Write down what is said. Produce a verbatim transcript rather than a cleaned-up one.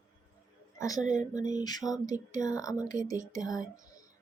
আসলে মানে সব দিকটা আমাকে দেখতে হয়।